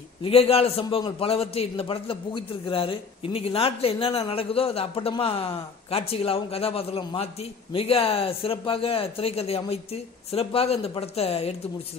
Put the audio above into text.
நிகழ்கால சம்பவங்கள் பலவற்றை இந்த படத்தில் புகுத்திருக்கிறாரு. இன்னைக்கு நாட்டில் என்னென்ன நடக்குதோ அதை அப்பட்டமா காட்சிகளாகவும் கதாபாத்திரங்களாகவும் மாற்றி மிக சிறப்பாக திரைக்கதை அமைத்து சிறப்பாக இந்த படத்தை எடுத்து முடிச்சிருக்காரு.